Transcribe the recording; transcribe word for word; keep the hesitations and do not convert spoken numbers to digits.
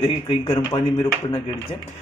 कहीं गर्म पानी मेरे ऊपर ना गिर जाए।